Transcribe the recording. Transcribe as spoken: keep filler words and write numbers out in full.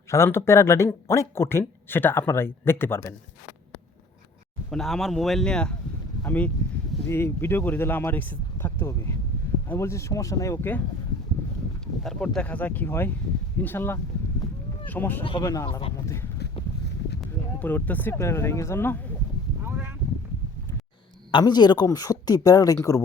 সাধারণত প্যারাগ্লাইডিং অনেক কঠিন, সেটা আপনারাই দেখতে পারবেন। মানে আমার মোবাইল নিয়ে আমি যদি ভিডিও করি তাহলে আমার রিস্ক থাকতে হবে। আমি বলছি সমস্যা নাই, ওকে। তারপর দেখা যায় কি হয়, ইনশাল্লাহ সমস্যা হবে না আল্লাহর রহমতে। উপরে উঠতেছি প্যারাগ্লাইডিংয়ের জন্য। আমি যে এরকম সত্যি প্যারাগ্লাইডিং করব।